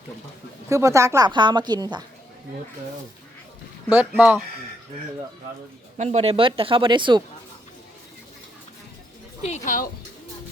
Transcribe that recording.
คือบ่ตักลาบขาวมากินซะ หมดแล้ว เบิดบ่ มันบ่ได้เบิด แต่เขาบ่ได้สุบ ที่เขา